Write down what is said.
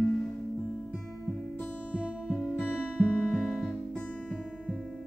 (no speech)